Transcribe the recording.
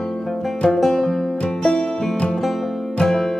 (no speech)